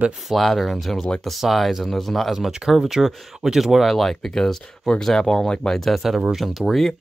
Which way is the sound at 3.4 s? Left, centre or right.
Centre.